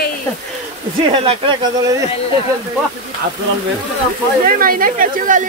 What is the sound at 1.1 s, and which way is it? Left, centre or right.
Speech, right.